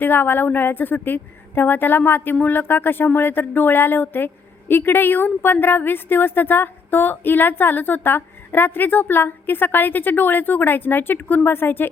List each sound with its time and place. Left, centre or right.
0.0 s a woman's voice: left